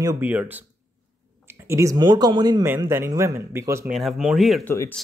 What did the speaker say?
Beards. It is more common in men than in women because men have more hair, so it's